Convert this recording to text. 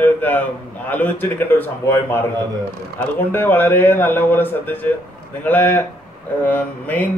ആലോചിച്ചെടുക്കേണ്ട ഒരു സംഭവമായി മാറുന്നത്. അതുകൊണ്ട് വളരെ നല്ലപോലെ ശ്രദ്ധിച്ച് നിങ്ങളെ മെയിൻ.